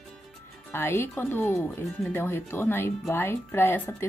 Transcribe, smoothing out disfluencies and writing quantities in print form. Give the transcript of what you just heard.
Aí, quando eles me dão um retorno, aí vai pra essa